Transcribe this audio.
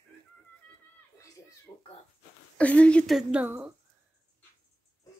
I just woke up. No, you did not.